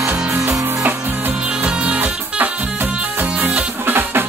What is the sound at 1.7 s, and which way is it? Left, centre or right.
Music, centre.